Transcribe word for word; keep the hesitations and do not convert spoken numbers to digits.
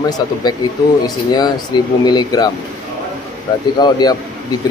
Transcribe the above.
Satu bag itu isinya seribu miligram. Berarti kalau dia diberi